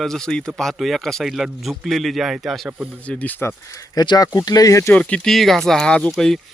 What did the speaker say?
जसं इथं पाहतो, एका साईडला झुकलेले जे आहे ते अशा पद्धतीचे दिसतात. ह्याच्या कुठल्याही ह्याच्यावर कितीही घासा, हा जो काही.